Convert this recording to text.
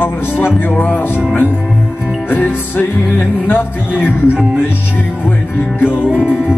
I'm gonna slap your ass in a minute. It's seen enough of you to miss you when you go.